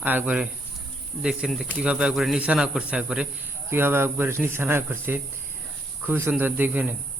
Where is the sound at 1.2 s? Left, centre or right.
Centre.